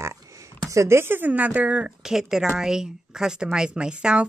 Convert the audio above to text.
So this is another kit that I customized myself.